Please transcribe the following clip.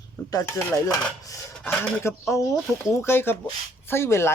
น้ำตาจะไหลหลั่ง นี่ครับ โอ้ ผมอู้ใกล้ครับ ใช้เวลา